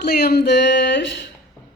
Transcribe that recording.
Mutluyumdur.